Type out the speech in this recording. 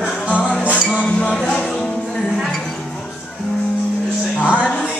On some other I'm.